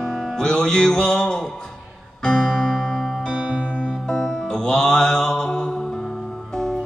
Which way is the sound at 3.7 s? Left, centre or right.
Left.